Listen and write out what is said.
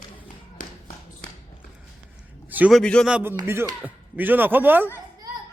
શિવભાઈ, બીજો ના, બીજો નાખો બોલ.